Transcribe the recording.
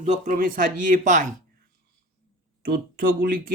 ঊর্ধ্বক্রমে সাজিয়ে পাই। তথ্যগুলিকে।